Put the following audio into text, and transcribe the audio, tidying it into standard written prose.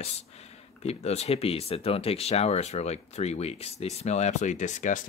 Those hippies that don't take showers for like 3 weeks. They smell absolutely disgusting.